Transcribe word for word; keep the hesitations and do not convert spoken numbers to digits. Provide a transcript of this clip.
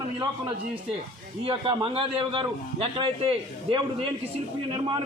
ఈ లోకంలో జీవిస్తే ఈ యొక్క మంగాదేవి గారు ఎక్కడైతే దేవుడు దేనికి శిల్పి నిర్మాణం.